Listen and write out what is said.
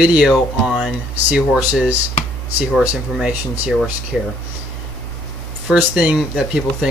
Video on seahorses, seahorse information, seahorse care. First thing that people think